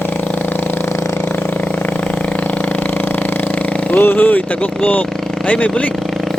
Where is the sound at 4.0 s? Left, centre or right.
Left.